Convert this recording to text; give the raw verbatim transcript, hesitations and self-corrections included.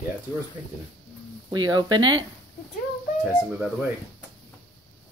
Yeah, it's yours, Peyton. Will you open it? Tessa, move out of the way.